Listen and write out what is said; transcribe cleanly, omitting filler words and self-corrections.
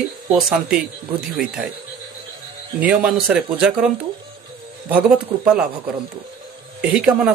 ଓ ଶାନ୍ତି ବୃଦ୍ଧି ହୋଇଥାଏ। ନିୟମାନୁସାରେ ପୂଜା କରନ୍ତୁ, ଭଗବତ କୃପା ଲାଭ କରନ୍ତୁ, ଏହି କାମନା।